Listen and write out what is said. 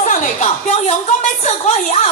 送会到？平常讲欲做歌戏啊。